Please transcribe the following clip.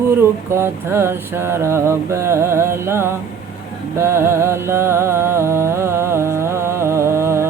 কথা সারা বেলা বেলা।